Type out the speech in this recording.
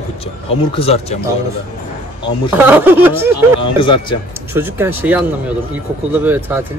Okutacağım. Hamur kızartacağım bu arada. Hamur kızartacağım. Çocukken şeyi anlamıyordum. İlkokulda böyle tatil.